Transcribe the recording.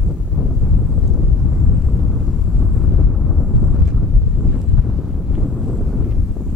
(no speech)